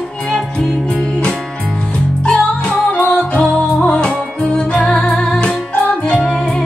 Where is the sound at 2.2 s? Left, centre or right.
Centre.